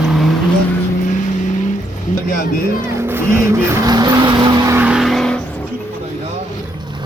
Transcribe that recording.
Bülent geldi. İyi bir 2 numarayla.